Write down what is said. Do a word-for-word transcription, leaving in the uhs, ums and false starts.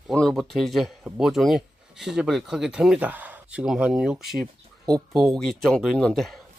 오늘부터 이제 모종이 시집을 가게 됩니다. 지금 한 육십오 포기 정도 있는데.